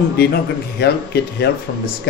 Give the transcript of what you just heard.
They're not going to get help from the sky.